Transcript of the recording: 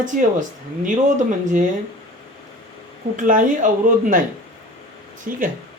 अवस्था. निरोध म्हणजे कुठलाही अवरोध नाही. ठीक आहे.